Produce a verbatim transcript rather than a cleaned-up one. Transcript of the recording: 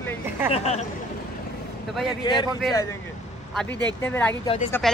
तो भाई अभी देखो फिर अभी देखते हैं फिर आगे क्या होता है इसका पहले।